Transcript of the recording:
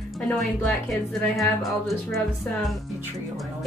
Annoying blackheads that I have, I'll just rub some tea tree oil.